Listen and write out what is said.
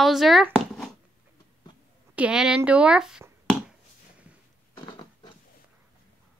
Bowser, Ganondorf.